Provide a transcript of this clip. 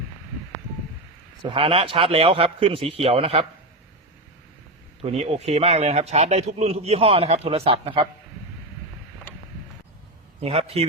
สถานะชาร์จแล้วครับ ขึ้นสีเขียวนะครับ ตัวนี้โอเคมากเลยนะครับ ชาร์จได้ทุกรุ่นทุกยี่ห้อนะครับ โทรศัพท์นะครับ นี่ครับที